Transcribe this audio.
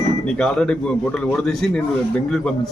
నీకు ఆల్రెడీ గుడ్డలు ఊడదీసి నేను బెంగళూరు పంపించాను.